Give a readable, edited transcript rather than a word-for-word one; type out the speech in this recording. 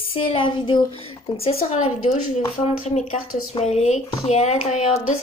C'est la vidéo. Donc ça sera la vidéo, je vais vous faire montrer mes cartes smiley qui est à l'intérieur de